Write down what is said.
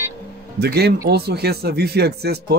The game also has a Wi-Fi access point.